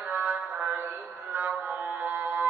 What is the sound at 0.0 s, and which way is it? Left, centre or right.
Music, right.